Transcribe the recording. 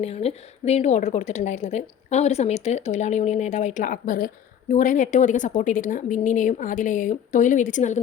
തന്നെയാണ് വീണ്ടും ഓർഡർ കൊടുത്തിട്ടുണ്ടായിരുന്നത്. ആ ഒരു സമയത്ത് തൊഴിലാളി യൂണിയൻ നേതാവായിട്ടുള്ള അക്ബർ നൂറേനെ ഏറ്റവും അധികം സപ്പോർട്ട് ചെയ്തിരുന്ന ബിന്നിനെയും ആദിലയെയും തൊഴിൽ വീതിച്ച് നൽകുന്ന.